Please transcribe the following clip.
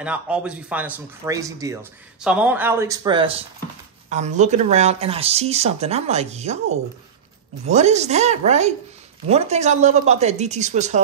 And I always be finding some crazy deals. So I'm on AliExpress. I'm looking around and I see something. I'm like, yo, what is that, right? One of the things I love about that DT Swiss hub.